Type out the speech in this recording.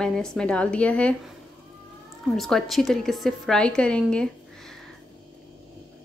मैंने इसमें डाल दिया है और इसको अच्छी तरीके से फ्राई करेंगे।